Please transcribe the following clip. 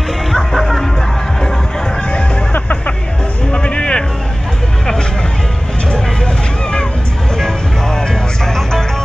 Happy New Year! Oh my God.